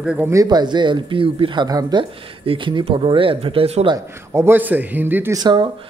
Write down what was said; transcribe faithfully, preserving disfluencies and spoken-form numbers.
গমেই পায় যে L P, U পিত সাধাৰণতে এইখিনি পদৰে এডভাৰটাইজ ওলায়। অৱশ্যে হিন্দী টিচাৰৰ।